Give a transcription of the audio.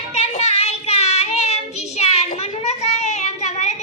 त्यांना ऐका, आहे आमची शान, म्हणूनच आहे आमचा भारत.